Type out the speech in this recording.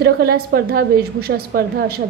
चित्रकला स्पर्धा, वेशभूषा स्पर्धा अशा.